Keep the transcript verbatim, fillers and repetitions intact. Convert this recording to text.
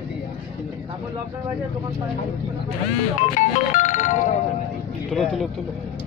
তোলো তোলো তোলো।